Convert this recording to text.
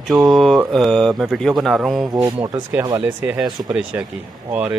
जो मैं वीडियो बना रहा हूँ वो मोटर्स के हवाले से है सुपर एशिया की, और।